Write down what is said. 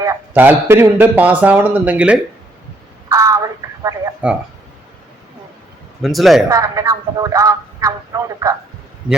താല്പര്യമുണ്ട്, പാസ്സാവണമെന്നുണ്ടെങ്കിൽ. ആ, വിളിക്കാം, പറയാം. ആ, മനസ്സിലായോ? സാറിന്റെ നമ്പർ കൊടുക്കാം.